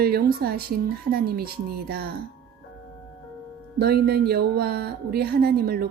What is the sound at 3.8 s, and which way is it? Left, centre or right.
Speech, right.